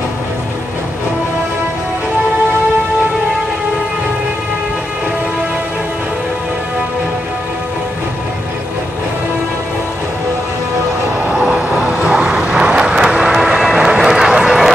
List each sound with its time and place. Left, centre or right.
11.2 s vehicle: right